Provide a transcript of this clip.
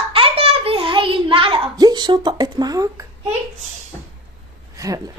أنا بهي المعلقة. يي شو طقت معك؟ هيك.